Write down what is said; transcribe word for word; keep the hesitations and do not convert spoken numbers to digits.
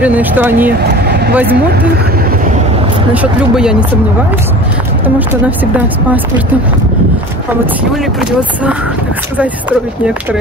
Уверены, что они возьмут их. Насчет Любы я не сомневаюсь, потому что она всегда с паспортом. А вот с Юлей придется, так сказать, строить некоторые.